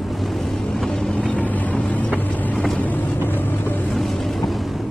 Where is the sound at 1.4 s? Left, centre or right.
Left.